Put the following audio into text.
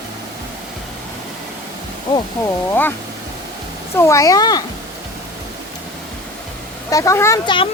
โอ้โห สวยอะ แต่เขาห้ามจำ